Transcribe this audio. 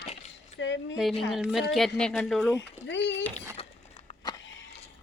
ദേ നിങ്ങൾ മീർക്യാറ്റിനെ കണ്ടോളൂ.